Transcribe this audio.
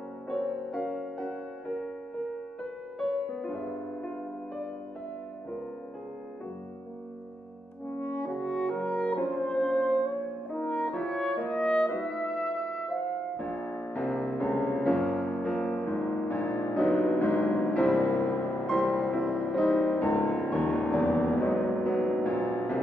(no speech)